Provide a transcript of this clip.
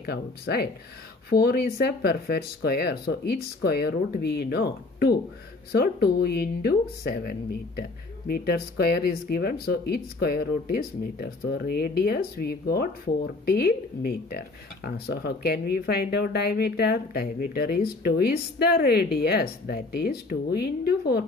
Outside. 4 is a perfect square, so its square root we know 2. So 2 into 7 meter. Meter square is given, so its square root is meter. So radius we got 14 meter. So how can we find out diameter? Diameter is twice the radius, that is 2 into 14.